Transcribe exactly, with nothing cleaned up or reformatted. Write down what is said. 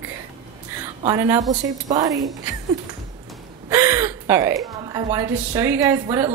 On an apple-shaped body. All right. Um, I wanted to show you guys what it